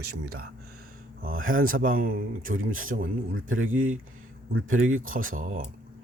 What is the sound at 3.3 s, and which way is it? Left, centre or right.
A man's voice, right.